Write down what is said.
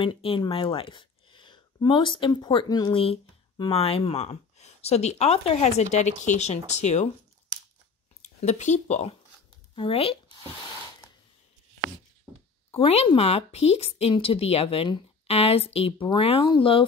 In my life. Most importantly, my mom. So the author has a dedication to the people. All right? Grandma peeks into the oven as a brown loaf.